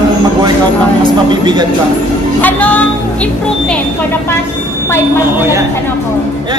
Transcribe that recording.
Mag-workout ng mas mabibigat pa. Anong improvement for the past 5 months na Oo, yan. ano ko? Ayan.